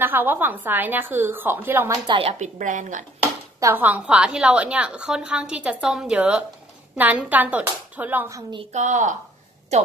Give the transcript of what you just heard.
นะคะว่าฝั่งซ้ายเนี่ยคือของที่เรามั่นใจอะปิดแบรนด์ก่อน แต่ฝั่งขวาที่เราเนี่ยค่อนข้างที่จะส้มเยอะ นั้นการทดลองครั้งนี้ก็ จบ